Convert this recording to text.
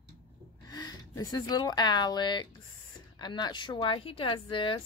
This is little Alex. I'm not sure why he does this.